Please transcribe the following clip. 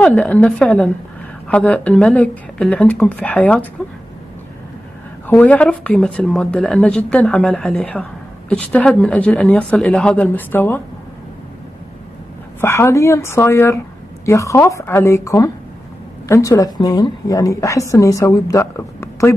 لأن فعلا هذا الملك اللي عندكم في حياتكم هو يعرف قيمة المادة، لأنه جدا عمل عليها، اجتهد من أجل أن يصل إلى هذا المستوى. فحاليا صاير يخاف عليكم أنتوا الاثنين، يعني أحس إنه يسوي بطيب.